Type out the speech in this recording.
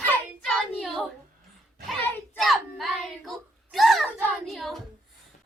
팔전이요. 팔전 말고 끄전이요.